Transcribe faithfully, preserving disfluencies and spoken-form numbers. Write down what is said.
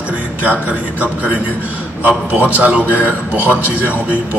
करेंगे, क्या करेंगे, कब करेंगे। अब बहुत साल हो गए, बहुत चीज़ें हो गई।